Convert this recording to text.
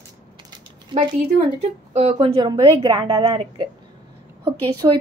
But இது வந்துட்டு கொஞ்சம் ரொம்பவே கிராண்டாக தான் இருக்குது. Okay, so.